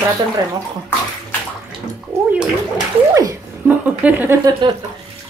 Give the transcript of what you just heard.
Rato en remojo. Uy, uy, uy.